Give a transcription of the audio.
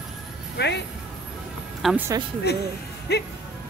Right? I'm sure she would.